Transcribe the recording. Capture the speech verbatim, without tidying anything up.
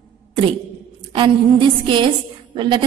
three. And in this case, well, let us